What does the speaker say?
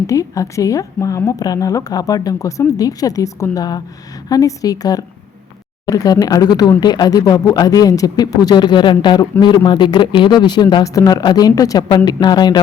ఏంటి అక్షయ మా అమ్మ ప్రాణాలు కాపాడడం కోసం దీక్ష తీసుకుందా అని శ్రీకర్ గారిని అడుగుతూ ఉంటే అది బాబు అది అని చెప్పి పూజారి గారు అంటారు. మీరు మా దగ్గర ఏదో విషయం దాస్తున్నారు, అదేంటో చెప్పండి నారాయణరావు.